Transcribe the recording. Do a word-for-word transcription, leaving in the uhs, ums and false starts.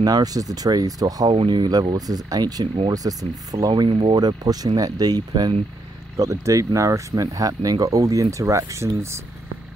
Nourishes the trees to a whole new level. This is ancient water system, flowing water, pushing that deep in, got the deep nourishment happening, got all the interactions.